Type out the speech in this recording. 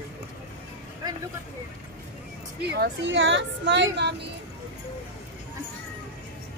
And look at here. Here. Oh, see ya. Smile, mommy.